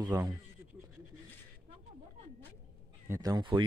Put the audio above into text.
Vão. Então foi.